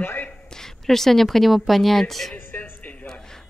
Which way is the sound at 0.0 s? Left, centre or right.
Left.